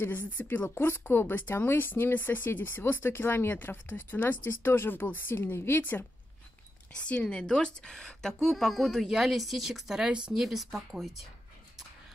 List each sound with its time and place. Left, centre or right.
0.0 s speech: left
6.9 s a woman's voice: centre